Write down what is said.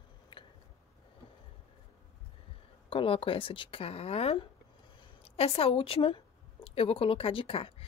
Coloco essa de cá. Essa última, eu vou colocar de cá.